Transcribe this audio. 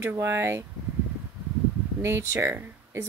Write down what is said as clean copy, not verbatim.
Why nature is